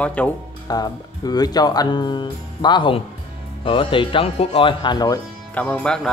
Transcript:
Có chủ gửi cho anh Bá Hùng ở thị trấn Quốc Oai, Hà Nội. Cảm ơn bác đã.